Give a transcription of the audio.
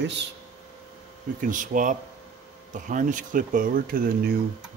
We can swap the harness clip over to the new